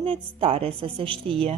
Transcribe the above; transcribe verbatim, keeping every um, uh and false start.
Spuneți tare să se știe.